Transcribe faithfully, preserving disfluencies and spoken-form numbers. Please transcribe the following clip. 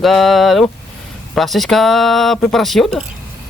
Ka, ano, process ka preparasyon.